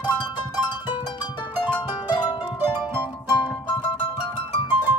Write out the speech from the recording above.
(no speech)